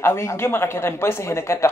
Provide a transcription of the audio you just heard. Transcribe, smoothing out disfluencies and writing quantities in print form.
Awi nge maxa keta n pay sehene katta.